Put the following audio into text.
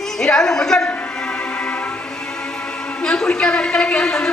നീ രാവിലെ കുളിച്ചോടി. ഞാൻ കുളിക്കാതെ അടുക്കള കയറുന്നത്.